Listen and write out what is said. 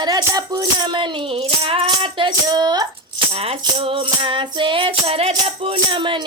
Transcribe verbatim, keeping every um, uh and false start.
શરદ પૂનમની રાત જો. આસો માસે શરદ પૂનમની.